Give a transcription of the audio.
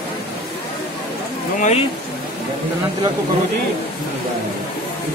लो भाई, चंदन तिलक तो करो जी।